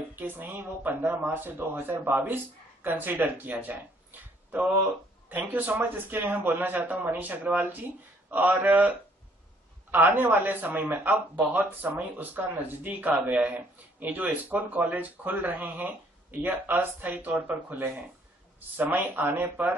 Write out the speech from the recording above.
21 नहीं, वो 15 मार्च 2022 कंसीडर किया जाए। तो thank you so much, इसके लिए मैं बोलना चाहता हूँ मनीष अग्रवाल जी। और आने वाले समय में अब बहुत समय उसका नजदीक आ गया है। ये जो स्कूल कॉलेज खुल रहे हैं यह अस्थायी तौर पर खुले हैं। समय आने पर।